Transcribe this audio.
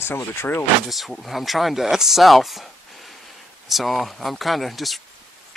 Some of the trails and just, I'm trying to, that's south, so I'm kind of just